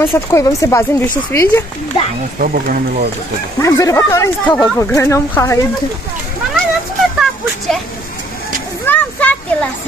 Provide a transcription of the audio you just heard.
Sad koji vam se bazen više sviđa? Da. Ono s toboganom ili ovo bez tobogana? Verovatno onaj s toboganom, hajde. Mama, znači me papuče. Znam, setila se.